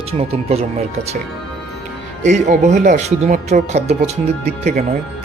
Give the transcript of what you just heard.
নতুন প্রজন্মের কাছে। এই অবহেলা শুধুমাত্র খাদ্য পছন্দের দিক থেকে নয়,